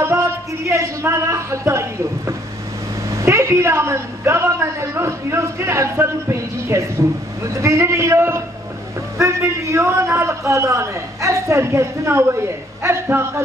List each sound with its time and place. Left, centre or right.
0.0 s a sound: right
7.6 s a man's voice: right
9.7 s a man's voice: right